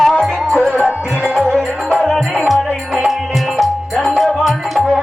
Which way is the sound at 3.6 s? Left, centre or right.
Centre.